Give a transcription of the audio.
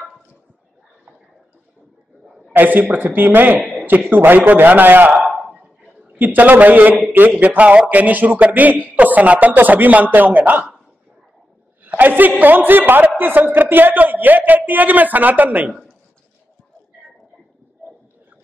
ऐसी परिस्थिति में चिट्टू भाई को ध्यान आया कि चलो भाई एक व्यथा और कहनी शुरू कर दी तो सनातन तो सभी मानते होंगे ना। ऐसी कौन सी भारत की संस्कृति है जो यह कहती है कि मैं सनातन नहीं?